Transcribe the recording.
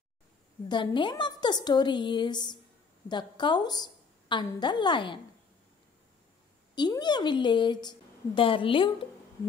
The name of the story is The Cows and the Lion. In a village, there lived